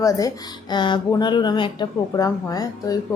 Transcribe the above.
বোনালু নামে একটা প্রোগ্রাম হয়। তো এই।